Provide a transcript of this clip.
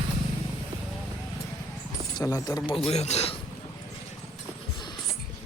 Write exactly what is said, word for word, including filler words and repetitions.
चला तर बघूयात.